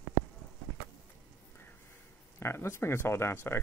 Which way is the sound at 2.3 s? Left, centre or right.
Left.